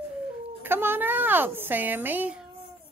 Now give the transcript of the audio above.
Come on out, Sammy.